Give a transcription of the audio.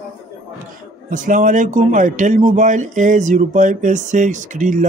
अस्सलाम वालेकुम। Itel mobile A05s से स्क्रीन।